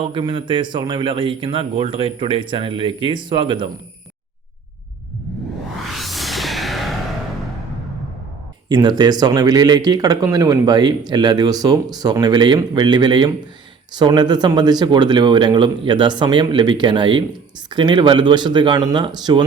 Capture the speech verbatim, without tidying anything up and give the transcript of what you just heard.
എല്ലാവർക്കും ഇന്നത്തെ സ്വർണ്ണവില അറിയിക്കുന്ന gold rate today ചാനലിലേക്ക് സ്വാഗതം. ഇന്നത്തെ സ്വർണ്ണവിലയിലേക്ക് കടക്കുന്നതിന് മുൻപായി എല്ലാ ദിവസവും സ്വർണ്ണവിലയും വെള്ളിവിലയും സ്വർണ്ണത്തെ സംബന്ധിച്ച് കൂടുതൽ വിവരങ്ങളും യഥാസമയം ലഭിക്കാനായി സ്ക്രീനിൽ വലതുവശത്ത് കാണുന്ന ചുവന്ന